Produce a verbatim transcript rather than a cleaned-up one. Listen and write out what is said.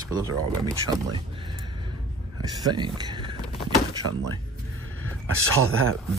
But those are all gonna be Chun-Li, I think. Yeah, Chun-Li. I saw that.